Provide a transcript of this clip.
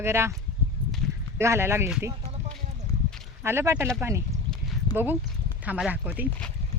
वगैरे घालायला लागली ती. आलं पाटाला पाणी? बघू, थांबा दाखवती.